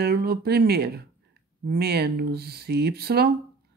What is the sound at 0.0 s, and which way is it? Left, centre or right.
A woman's voice, right.